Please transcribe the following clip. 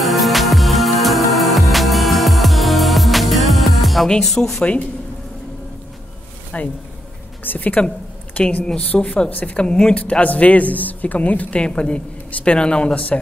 Alguém surfa aí? Aí. Você fica, quem não surfa, você fica muito, às vezes, fica muito tempo ali esperando a onda certa.